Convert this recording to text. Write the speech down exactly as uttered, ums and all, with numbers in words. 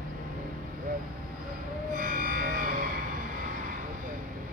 Right.